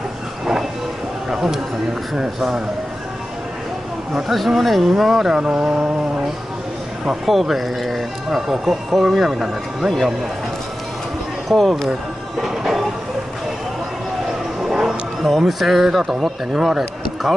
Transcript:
本日はですね、さあ、私もね、今までまあ、神戸、まあ、神戸南なんですけどね、いやもう神戸のお店だと思って、今まで買う。